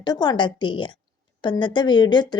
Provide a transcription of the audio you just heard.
Contact ചെയ്യുക. അപ്പം ഇന്നത്തെ വീഡിയോ.